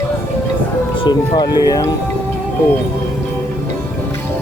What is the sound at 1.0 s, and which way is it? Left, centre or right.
Speech, left.